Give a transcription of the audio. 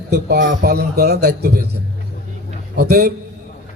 পালন করার দায়িত্ব পেয়েছেন। অতএব।